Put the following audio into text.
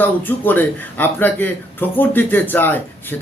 উঁচু করে আপনাকে ঠোকর দিতে চায়, সেটা।